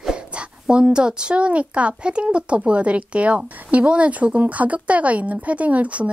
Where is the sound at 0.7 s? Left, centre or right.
Centre.